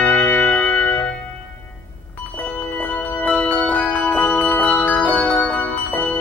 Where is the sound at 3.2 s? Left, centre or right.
Left.